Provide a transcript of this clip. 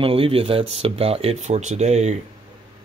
I'm going to leave you. That's about it for today.